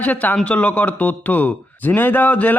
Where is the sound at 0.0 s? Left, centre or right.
Left.